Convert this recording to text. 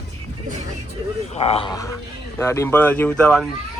હા, ડિમ્પલ હજી ઉતારવાની.